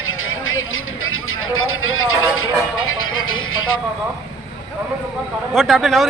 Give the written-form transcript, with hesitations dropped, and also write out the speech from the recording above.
போட்டு அப்படியே நவரு.